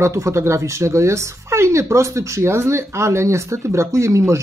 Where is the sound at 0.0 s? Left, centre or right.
Right.